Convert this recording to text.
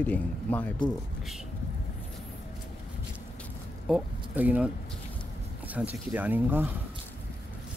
Reading my books. 여기는 산책길이 아닌가?